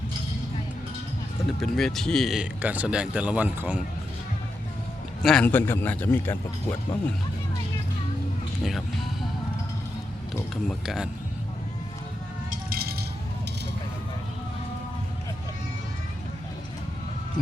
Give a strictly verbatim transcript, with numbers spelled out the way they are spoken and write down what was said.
ก็จะเป็นเวทีการแสดงแต่ละวันของ งานเพิ่นครับน่าจะมีการประกวดบ้าง นี่ครับ โต๊ะกรรมการ